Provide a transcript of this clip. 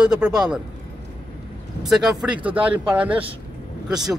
Të përballen? Pse kanë frikë të dalin para nesh?